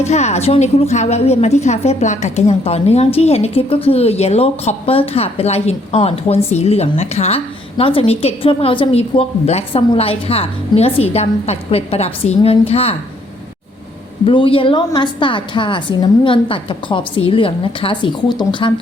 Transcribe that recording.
ค่ะ ช่วงนี้คุณลูกค้าแวะเวียนมาที่คาเฟ่ปลากัดกันอย่างต่อเนื่องที่เห็นในคลิปก็คือ Yellow Copper ค่ะ เป็นลายหินอ่อนโทนสีเหลืองนะคะ นอกจากนี้เกล็ดเคลือบเงาจะมีพวก Black Samurai ค่ะ เนื้อสีดำตัดเกล็ดประดับสีเงินค่ะ Blue Yellow Mustard ค่ะ สีน้ำเงินตัดกับขอบสีเหลืองนะคะ สีคู่ตรงข้าม